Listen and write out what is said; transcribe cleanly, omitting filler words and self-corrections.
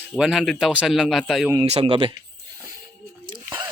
100,000 lang ata yung isang gabi.